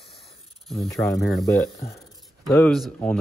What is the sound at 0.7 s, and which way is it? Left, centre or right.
Speech, centre.